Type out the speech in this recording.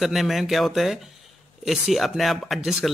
करने में क्या होता है, एसी अपने आप एडजस्ट कर।